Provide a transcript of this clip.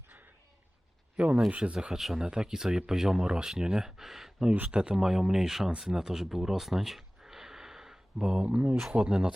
I ona już jest zahaczona, taki sobie poziomo rośnie, nie? No już te to mają mniej szansy na to, żeby urosnąć, bo no już chłodne noce.